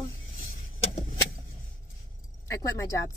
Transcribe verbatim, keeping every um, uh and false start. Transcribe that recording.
I quit my job.